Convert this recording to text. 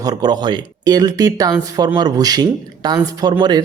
ব্যবহার করা হয়। LT transformer bushing ট্রান্সফরমারের।